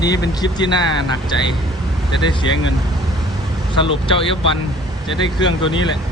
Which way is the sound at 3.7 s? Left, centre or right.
Centre.